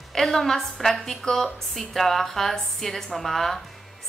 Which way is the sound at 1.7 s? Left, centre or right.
Centre.